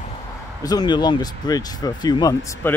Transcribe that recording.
It was only the longest bridge for a few months, but